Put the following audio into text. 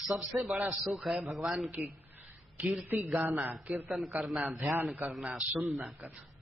सबसे बड़ा सुख है भगवान की कीर्ति गाना, कीर्तन करना, ध्यान करना, सुनना कथा।